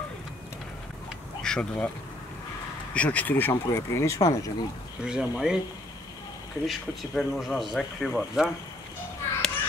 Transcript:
Еще два. Еще четыре шампура я принесу, Друзья мои, крышку теперь нужно закрывать, да?